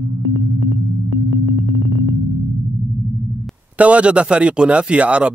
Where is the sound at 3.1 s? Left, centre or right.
Centre.